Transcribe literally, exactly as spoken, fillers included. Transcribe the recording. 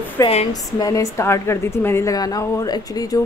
Friends, मैंने start कर दी थी मेहंदी लगाना और एक्चुअली जो।